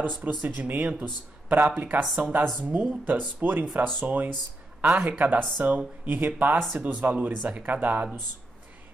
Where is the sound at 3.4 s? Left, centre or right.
Right.